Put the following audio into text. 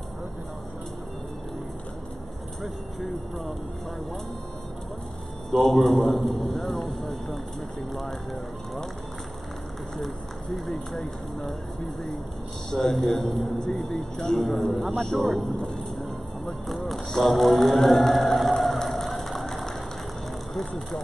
Ferdinand Chandra from Indonesia, Chris Chu from Taiwan. Doberman. They're also transmitting live here as well. This is TV station, TV Second TV Chandra. Junior Amateur. Show. Yeah, amateur. Samoyed. Chris has got